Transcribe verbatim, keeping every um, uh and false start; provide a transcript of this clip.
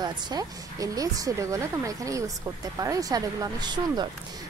আছে, এই লেস শ্যাডোগুলো তোমরা এখানে ইউজ করতে পারো। এই শ্যাডোগুলো অনেক সুন্দর।